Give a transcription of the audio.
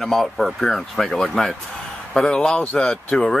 Them out for appearance, make it look nice. But it allows to